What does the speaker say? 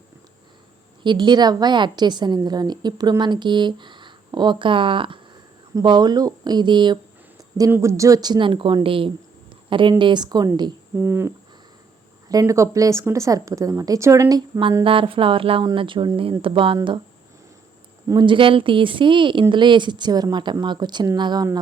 ఇడ్లీ రవ్వ యాడ్ చేశాను ఇందులోని. ఇప్పుడు మనకి ఒక బౌలు ఇది దీని గుజ్జు వచ్చిందనుకోండి, 2 వేసుకోండి, 2 కప్పులు వేసుకుంటే సరిపోతుంది అన్నమాట. ఇది చూడండి మందార ఫ్లవర్లా ఉన్నది చూడండి ఎంత బాగుందో. ముంజికాయలు తీసి ఇందులో వేసి ఇచ్చేవారు అన్నమాట మాకు చిన్నగా ఉన్న.